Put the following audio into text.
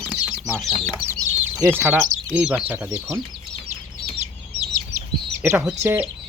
মাশাআল্লাহ। এছাড়া এই বাচ্চাটা দেখুন, এটা হচ্ছে।